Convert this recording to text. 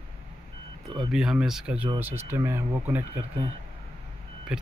तो अभी हम इसका जो सिस्टम है वो कनेक्ट करते हैं, फिर।